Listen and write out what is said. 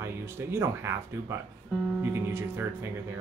I used it. You don't have to, but you can use your third finger there.